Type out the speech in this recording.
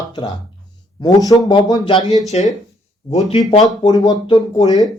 মাত্রা। মৌসম ভবন জানিয়েছে, গতিপথ পরিবর্তন করে।